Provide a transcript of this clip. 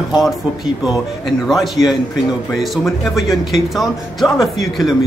Heart for people, and right here in Pringle Bay. So whenever you're in Cape Town, drive a few kilometers.